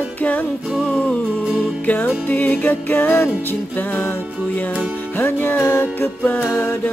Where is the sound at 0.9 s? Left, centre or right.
Centre.